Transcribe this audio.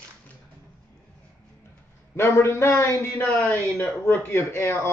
Number to 99, rookie of